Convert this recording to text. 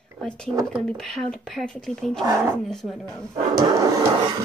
I think I'm going to be proud to perfectly paint your nails in this went wrong.